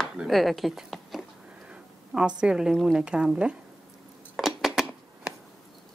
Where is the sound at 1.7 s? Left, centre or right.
Centre.